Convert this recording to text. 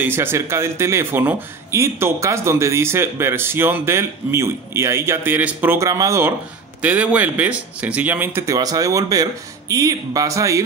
Dice acerca del teléfono y tocas donde dice versión del MIUI y ahí ya te eres programador, te devuelves, sencillamente te vas a devolver y vas a ir.